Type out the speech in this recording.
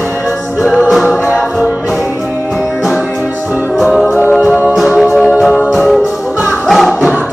The half of me you used to hold. My hope.